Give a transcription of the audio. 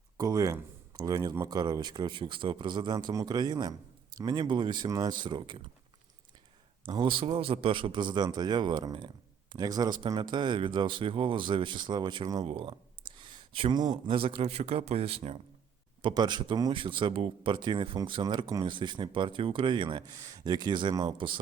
Коли Леонід Макарович Кравчук став президентом України, мені було 18 років. Голосував за першого президента я в армії. Як зараз пам'ятаю, віддав свій голос за В'ячеслава Чорновола. Чому не за Кравчука, поясню. По-перше, тому що це був партійний функціонер Комуністичної партії України, який займав посаду.